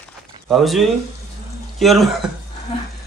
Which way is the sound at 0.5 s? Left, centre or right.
Centre.